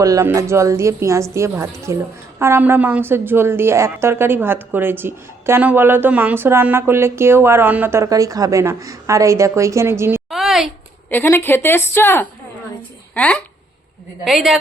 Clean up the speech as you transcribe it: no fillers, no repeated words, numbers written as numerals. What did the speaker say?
করলাম না, জল দিয়ে পেঁয়াজ দিয়ে ভাত খেলো। আর আমরা মাংসের ঝোল দিয়ে এক তরকারি ভাত করেছি। কেন বলো তো, মাংস রান্না করলে কেউ আর অন্য তরকারি খাবে না। আর এই দেখো এইখানে জিনিস, ওই এখানে খেতে এসছো? হ্যাঁ, এই দেখো।